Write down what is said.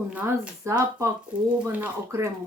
У нас запакована окремо.